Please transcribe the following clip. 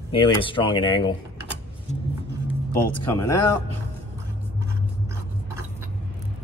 Nearly as strong an angle. Bolts coming out.